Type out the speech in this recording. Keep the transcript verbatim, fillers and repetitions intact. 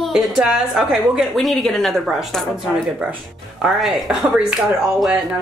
It does. Okay, we'll get, we need to get another brush. That one's not a good brush. All right, Aubrey's got it all wet. Now.